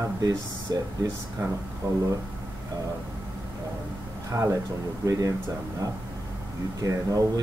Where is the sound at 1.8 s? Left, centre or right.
Right.